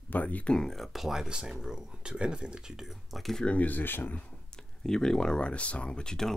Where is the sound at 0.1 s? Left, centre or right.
Left.